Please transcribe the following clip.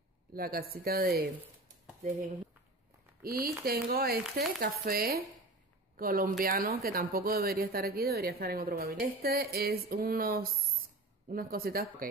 La casita de jengibre. Y tengo este café colombiano que tampoco debería estar aquí, debería estar en otro gabinete. Este es unas cositas. Okay.